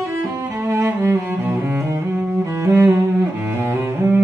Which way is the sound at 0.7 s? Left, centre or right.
Right.